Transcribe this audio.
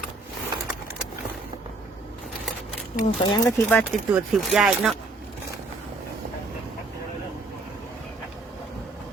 โอ้ ก็ยังก็สิว่าสิตรวจสูบยาอีกเนาะ